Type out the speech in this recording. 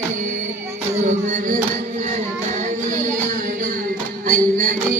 സുഹൃതങ്ങൾ കളിയാടും അല്ലമീ.